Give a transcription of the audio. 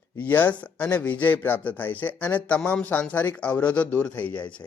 યશ અને વિજય પ્રાપ્ત થાય છે અને તમામ સાંસારિક અવરોધો દૂર થઈ જાય છે.